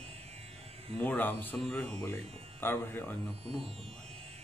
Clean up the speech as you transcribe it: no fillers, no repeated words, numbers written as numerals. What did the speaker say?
মোৰ ৰামচন্দ্ৰই হ'ব লাগিব, তাৰ বাহিৰে অন্য কোনো হ'ব নোৱাৰে।